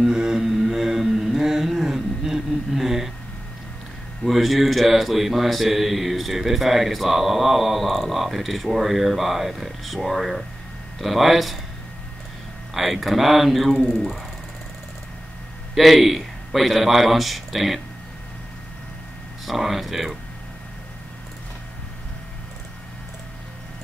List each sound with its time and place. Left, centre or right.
0.0 s humming: centre
4.2 s a man's voice: centre
12.7 s a man's voice: centre
15.7 s speech: centre
19.4 s a man's voice: centre